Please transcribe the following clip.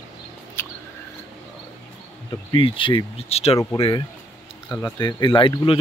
একটা ব্রিজ, এই ব্রিজটার উপরে কাল রাতে এই লাইটগুলো।